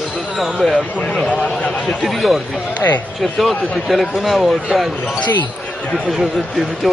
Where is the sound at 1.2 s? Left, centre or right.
Left.